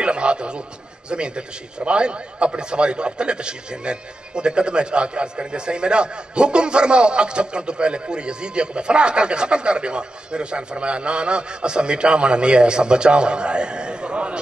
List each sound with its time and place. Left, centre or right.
0.0 s a man's voice: right